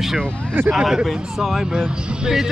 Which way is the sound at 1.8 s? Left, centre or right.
Centre.